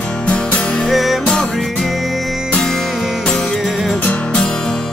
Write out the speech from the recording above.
Memory, yeah.